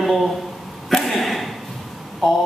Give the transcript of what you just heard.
Bam! All.